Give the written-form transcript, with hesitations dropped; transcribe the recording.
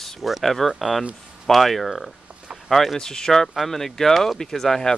Werever on fire. All right, Mr. Sharp, I'm gonna go because I have